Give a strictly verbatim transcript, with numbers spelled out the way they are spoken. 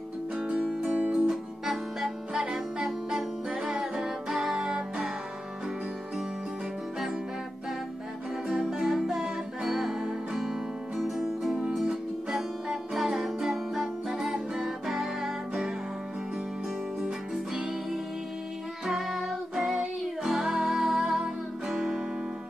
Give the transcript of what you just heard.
See how they run.